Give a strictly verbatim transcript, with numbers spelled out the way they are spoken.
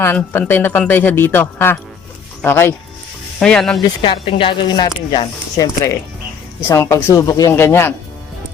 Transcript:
Pantay na pantay siya dito, ha? Okay. Ngayon, ang discarding gagawin natin dyan, siyempre, isang pagsubok yung ganyan.